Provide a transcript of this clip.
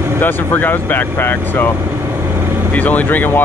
Dustin forgot his backpack, so he's only drinking water.